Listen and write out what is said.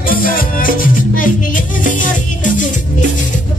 Ay, que ya señorita cumbia.